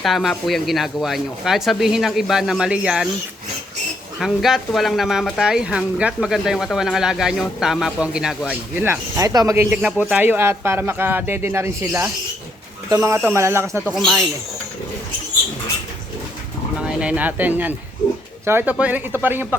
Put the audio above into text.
Tama po yung ginagawa nyo. Kahit sabihin ng iba na mali yan, hanggat walang namamatay, hanggat maganda yung katawan ng alaga nyo, tama po ang ginagawa nyo. Yun lang. Ito, mag-inject na po tayo at para makadede na rin sila. Ito mga to, malalakas na to kumain eh. Mga inay natin yan. So ito pa rin yung